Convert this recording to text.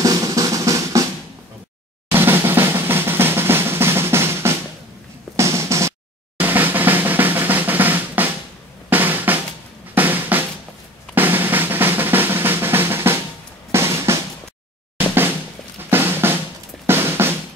(no speech)